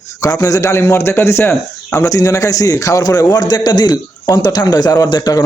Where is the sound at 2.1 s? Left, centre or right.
Left.